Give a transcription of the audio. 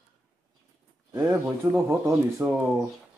E vawi chu lo haw tawh a ni saw.